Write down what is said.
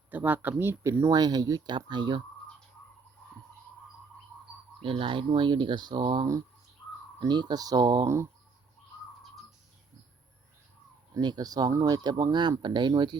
แต่ว่าก็มีเป็นหน่วยให้อยู่ จับให้อยู่ หลายๆ หน่วยอยู่ นี่ก็สอง อันนี้ก็สอง อันนี้ก็สองหน่วย แต่บ่งามปานใด หน่วยที่